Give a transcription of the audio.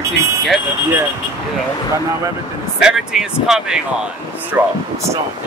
Together. Yeah. You know. But now everything is Everything is coming on strong. Strong.